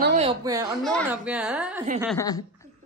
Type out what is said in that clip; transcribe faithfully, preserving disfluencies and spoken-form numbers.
Nang yo pe, ano na pe.